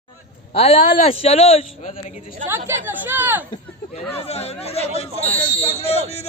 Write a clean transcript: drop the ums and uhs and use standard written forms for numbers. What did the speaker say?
הלאה, הלאה, 3. שקט לשער!